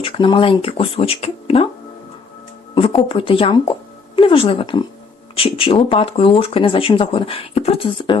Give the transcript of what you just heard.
На маленькі кусочки, да? Викопуєте ямку, неважливо там, чи лопаткою, ложкою, не знаю, чим завгодно, і просто.